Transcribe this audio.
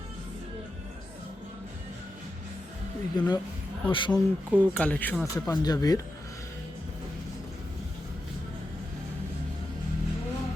এখানে অসংখ্য কালেকশন আছে পাঞ্জাবির।